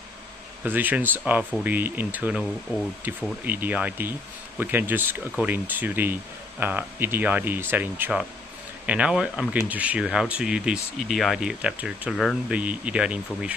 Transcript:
Positions are for the internal or default EDID. We can just according to the EDID setting chart. And now I'm going to show you how to use this EDID adapter to learn the EDID information.